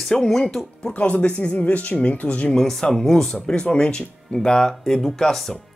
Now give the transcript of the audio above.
Cresceu muito por causa desses investimentos de Mansa Musa, principalmente da educação.